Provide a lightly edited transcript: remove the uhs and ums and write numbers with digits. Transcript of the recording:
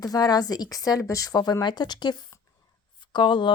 2 razy XL bezszwowej majteczki w kolorze.